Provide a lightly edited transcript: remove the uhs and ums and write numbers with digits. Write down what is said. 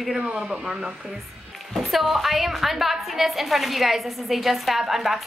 You get him a little bit more milk, please. So I am unboxing this in front of you guys. This is a JustFab unboxing.